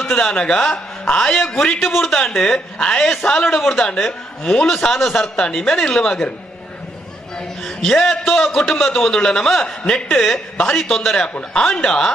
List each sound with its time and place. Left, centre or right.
0.1 s a man's voice: left
1.8 s a man's voice: centre
2.0 s a man's voice: centre
4.6 s a man's voice: centre
5.1 s a man's voice: centre
7.3 s a man's voice: centre
11.5 s a man's voice: centre